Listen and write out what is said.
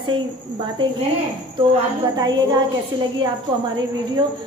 ऐसे ही बातें की। तो आप बताइएगा कैसी लगी आपको हमारी वीडियो।